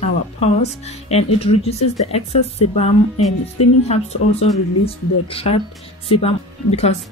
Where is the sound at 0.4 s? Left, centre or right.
Centre.